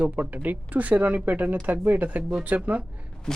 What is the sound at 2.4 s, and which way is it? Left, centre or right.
Speech, right.